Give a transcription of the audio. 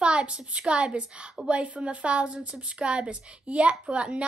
Subscribers away from 1,000 subscribers. Yep, we're at